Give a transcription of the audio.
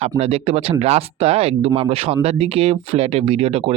আপনারা দেখতে পাচ্ছেন রাস্তা একদম, আমরা সন্ধ্যার দিকে ফ্ল্যাটে ভিডিওটা করে।